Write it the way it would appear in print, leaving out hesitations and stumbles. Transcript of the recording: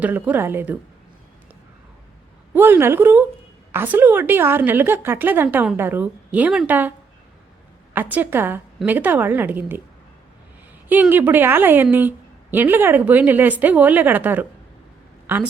ముద్రలకు రాలేదు. వాళ్ళు నలుగురు అసలు వడ్డీ 6 నెలలుగా కట్టలేదంటా ఉండారు, ఏమంటా? అచ్చక్క మిగతా వాళ్ళని అడిగింది. ఇంగిప్పుడు యాలయన్ని ఎండ్లగాడికి పోయి నిలేస్తే ఓళ్ళే కడతారు.